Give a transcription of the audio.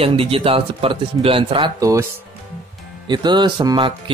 Yang digital seperti 900 itu semakin